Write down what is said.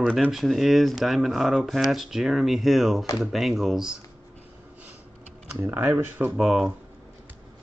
Redemption is Diamond Auto Patch, Jeremy Hill for the Bengals. In Irish football.